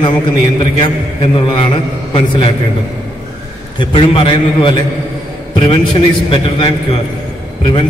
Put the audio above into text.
നമുക്ക് നിയന്ത്രിക്കാം എന്നുള്ളതാണ് മനസ്സിലാക്കേണ്ടത്. എപ്പോഴും പറയുന്നത് പോലെ prevention is better than cure.